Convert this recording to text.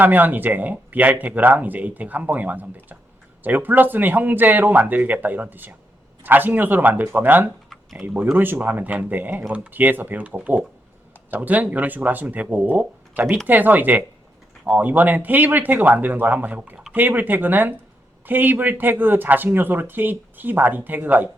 하면 이제 BR 태그랑 이제 A 태그 한 방에 완성됐죠. 자, 요 플러스는 형제로 만들겠다 이런 뜻이야. 자식 요소로 만들 거면 뭐 이런 식으로 하면 되는데 이건 뒤에서 배울 거고. 자, 아무튼 이런 식으로 하시면 되고, 자, 밑에서 이제 이번에는 테이블 태그 만드는 걸 한번 해볼게요. 테이블 태그는 테이블 태그 자식 요소로 T body 태그가.